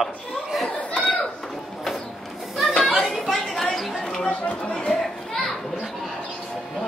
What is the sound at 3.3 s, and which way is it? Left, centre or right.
Chatter, centre.